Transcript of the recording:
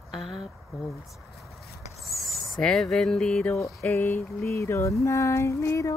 Apples. 7 little, 8 little, 9 little.